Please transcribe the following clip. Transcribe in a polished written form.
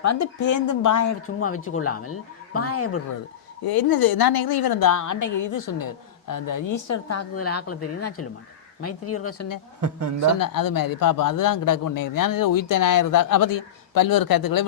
வந்து பேந்தும் வாயை சும்மா வச்சு கொள்ளாமல் வாயை விடுறது என்ன? நான் நினைக்கிறேன் இவர் அந்த அன்றைக்கு இது சொன்னார், அந்த ஈஸ்டர் தாக்குதல் ஆக்களை தெரியும், நான் சொல்ல மாட்டேன். மைத்திரி ஒருக்கா சொன்னேன், அது மாதிரி பாப்போம், அதுதான் கிடக்கும். நினைக்கிறேன். நான் உயிர்த்த ஞாயிறு பற்றி பல்வேறு கருத்துக்களை.